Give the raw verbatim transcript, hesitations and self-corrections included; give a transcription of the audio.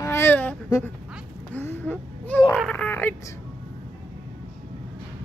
What?